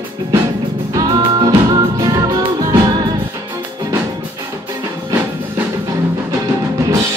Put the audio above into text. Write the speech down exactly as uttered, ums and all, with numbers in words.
Oh, Caroline.